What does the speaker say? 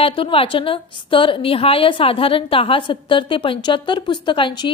वाचन स्तर निहाय साधारणतः 70 ते 75 पुस्तकांची.